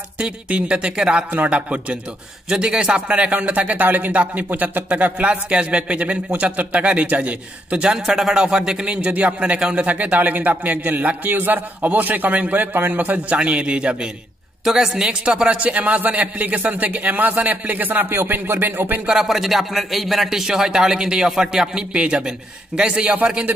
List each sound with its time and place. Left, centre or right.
0.2 s speech: right
1.3 s speech: right
7.8 s a man's voice: centre
9.8 s a man's voice: right
14.6 s a man's voice: centre; by 19.0 s right
19.1 s a man's voice: centre